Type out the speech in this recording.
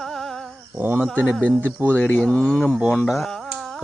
ഓണത്തിന് ബന്ദിപ്പൂ തേടി എങ്ങും പോണ്ട.